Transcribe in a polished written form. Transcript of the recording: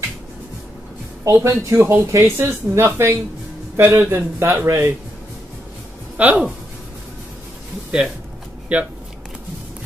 Open two whole cases, nothing better than that Ray. Oh! There. Yep.